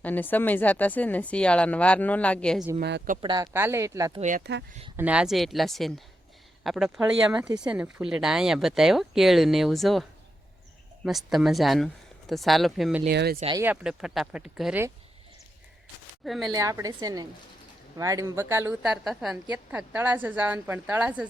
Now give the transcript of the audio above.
અને સમય જતા છે ને શિયાળાનો વાર ન લાગે. હજી માં કપડાં કાલે એટલા ધોયા હતા અને આજે એટલા છે ને. આપણા ફળિયામાંથી છે ને ફૂલડા અહીંયા બતાવ્યો, કેળું ને એવું, જો મસ્ત મજાનું. તો ચાલો ફેમિલી, હવે જઈએ આપણે ફટાફટ ઘરે. ફેમિલી, આપણે છે ને વાડીમાં બકાલું ઉતારતા હતા ને કેથાક તળાજે જવાનું, પણ તળાજે.